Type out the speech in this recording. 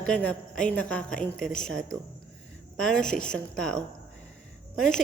Ganap ay nakakainteresado para sa isang tao. Para sa